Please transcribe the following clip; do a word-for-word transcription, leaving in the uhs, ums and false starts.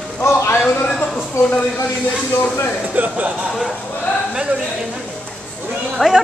Oh, ayaw na rin ito. Postpone na rin kanina si Lorna eh. Mel original eh. Ay,